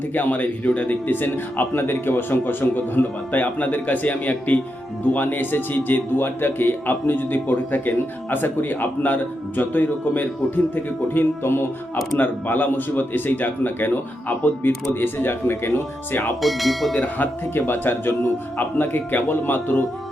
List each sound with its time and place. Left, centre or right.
0.1 s a man's voice: left
16.4 s speech: centre
17.0 s a man's voice: left